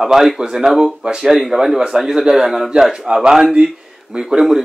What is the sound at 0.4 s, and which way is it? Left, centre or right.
Speech, right.